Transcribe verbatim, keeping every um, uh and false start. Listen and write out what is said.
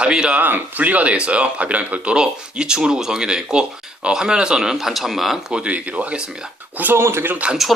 밥이랑 분리가 되어 있어요. 밥이랑 별도로 이 층으로 구성이 되어 있고 어, 화면에서는 반찬만 보여드리기로 하겠습니다. 구성은 되게 좀 단촐.